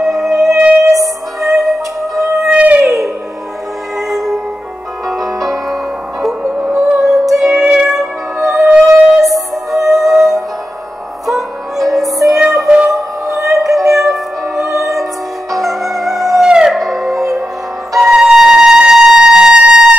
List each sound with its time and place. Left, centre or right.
0.0 s music: centre
0.8 s music: right
1.4 s music: centre
2.1 s music: right
2.5 s howl: right
4.1 s music: centre
7.0 s music: centre